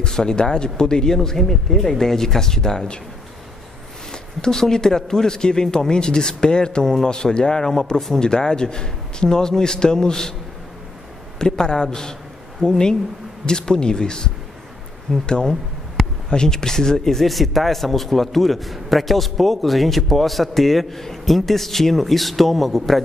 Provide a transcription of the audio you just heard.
Sexualidade poderia nos remeter à ideia de castidade. Então são literaturas que eventualmente despertam o nosso olhar a uma profundidade que nós não estamos preparados ou nem disponíveis. Então, a gente precisa exercitar essa musculatura para que aos poucos a gente possa ter intestino, estômago para